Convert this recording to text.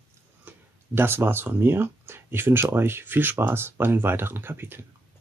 Das war's von mir. Ich wünsche euch viel Spaß bei den weiteren Kapiteln.